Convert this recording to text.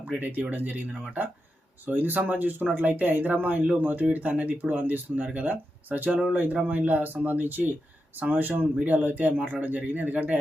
Update అయితే ఇవ్వడం జరిగింది అనమాట. సో ఇందుకు సంబంధించి చూసుకున్నట్లయితే ఇందిరమ్మ ఇల్లు మొదటి విడత అనేది ఇప్పుడు అందిస్తున్నారు కదా. సచివాలయంలో ఇందిరమ్మ ఇళ్ళ సంబంధించి సమావేశం మీడియాలో అయితే మాట్లాడడం జరిగింది. ఎందుకంటే